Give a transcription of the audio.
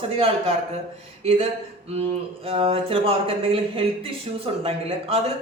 അധികം ആൾക്കാർക്ക് ഇത് ചിലപ്പോൾ അവർക്ക് എന്തെങ്കിലും ഹെൽത്ത് ഇഷ്യൂസ് ഉണ്ടെങ്കിൽ അത്.